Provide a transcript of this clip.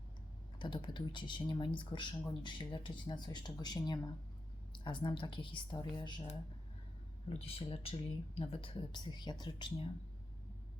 To dopytujcie się, nie ma nic gorszego niż się leczyć na coś, czego się nie ma. A znam takie historie, że ludzie się leczyli nawet psychiatrycznie.